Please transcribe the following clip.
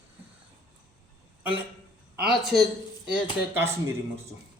અને આ છે એ છે કાશ્મીરી મરચું.